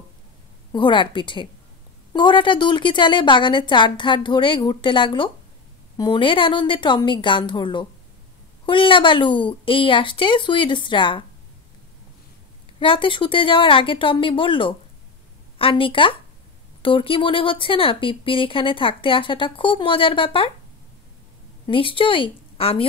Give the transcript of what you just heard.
ঘোড়ার পিঠে। ঘোড়াটা দুলকি চালে বাগানের চারধার ধরে ঘুরতে লাগলো। মনের আনন্দে টম্মি গান ধরল, হুল্লা বালু, এই আসছে সুইডসরা। রাতে শুতে যাওয়ার আগে টম্মি বলল, আন্নিকা, তোর কি মনে হচ্ছে না পিপ্পির এখানে থাকতে আসাটা খুব মজার ব্যাপার? নিশ্চয়ই, আমিও।